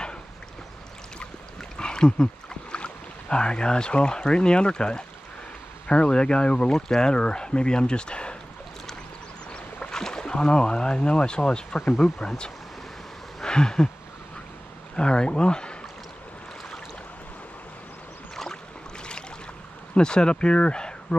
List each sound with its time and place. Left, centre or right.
1.8 s speech: left
9.8 s speech: centre
13.4 s a sound: centre
15.0 s speech: left
18.3 s boat: centre
19.9 s speech: left